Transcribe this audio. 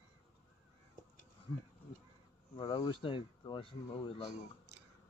گۄڈٕ وٕچھ نا، تِمن چھُنہٕ نوٚوُے لگُن۔